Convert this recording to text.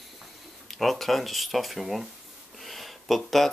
All kinds of stuff you want. But that